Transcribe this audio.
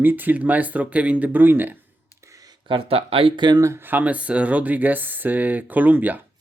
Midfield Maestro Kevin De Bruyne. Karta Icon James Rodriguez, Kolumbia.